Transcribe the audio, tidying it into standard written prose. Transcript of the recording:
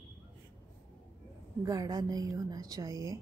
गाढ़ा नहीं होना चाहिए।